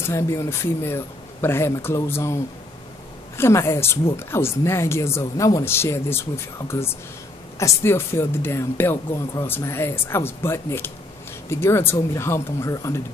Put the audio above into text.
Time being a female, but I had my clothes on. I got my ass whooped. I was 9 years old, and I want to share this with y'all because I still feel the damn belt going across my ass. I was butt naked. The girl told me to hump on her under the